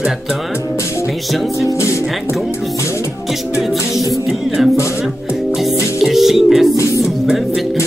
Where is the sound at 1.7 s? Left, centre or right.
Left.